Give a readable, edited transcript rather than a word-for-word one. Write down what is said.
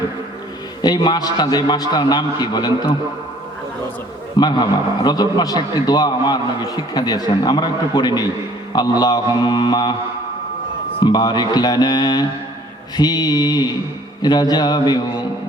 এই মাসটা, যে মাসটার নাম কি বলেন তো? মারহাবা। রজব মাসে একটি দোয়া আমার নবী শিক্ষা দিয়েছেন, আমরা একটু পড়ে নিই। আল্লাহুম্মা বারিক লানা ফি রাজাবি।